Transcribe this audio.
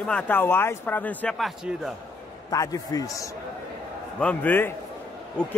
Matar o Ás para vencer a partida. Tá difícil. Vamos ver o que.